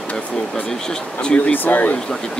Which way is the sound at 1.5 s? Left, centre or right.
Left.